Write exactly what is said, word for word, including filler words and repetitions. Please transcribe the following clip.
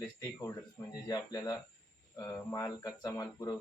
Stake holders म्हणजे जे आपल्याला अ, माल, कच्चा माल पुरवतात.